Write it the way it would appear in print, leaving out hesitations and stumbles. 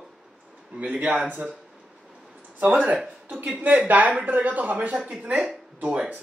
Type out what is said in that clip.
मिल गया आंसर, समझ रहे? तो कितने डायमीटर रहेगा तो हमेशा कितने, दो एक्सिस।